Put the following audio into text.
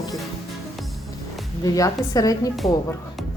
Дев'ятий середній поверх.